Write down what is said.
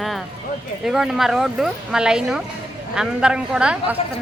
ఇదిగోండి మా రోడ్డు, మా లైను, అందరం కూడా వస్తున్నాం.